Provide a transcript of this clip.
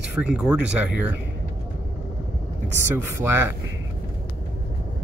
It's freaking gorgeous out here. It's so flat.